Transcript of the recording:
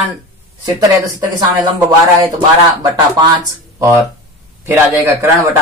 70 है तो 70 के सामने लंब 12 है तो 12/5 और फिर आ जाएगा कर्ण बटा।